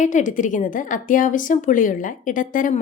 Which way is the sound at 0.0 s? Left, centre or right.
Left.